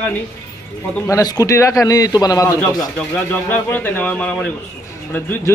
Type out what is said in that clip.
প্রথম মানে স্কুটি রাখা নিয়ে তো মানে মারধর করছে। ঝগড়ার পরে তাই আমার মারামারি করছে, মানে দুই।